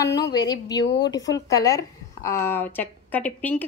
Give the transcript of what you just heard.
Very beautiful colour, చక్కటి pink.